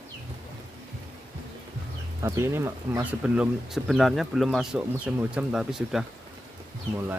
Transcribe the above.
Tapi ini masih belum, sebenarnya belum masuk musim hujan, tapi sudah mulai.